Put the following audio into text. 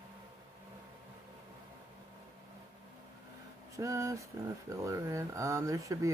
Just gonna fill her in. There should be